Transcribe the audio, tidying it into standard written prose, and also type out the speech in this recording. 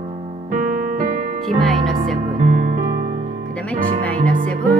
D minor 7, 그 다음에 G minor 7.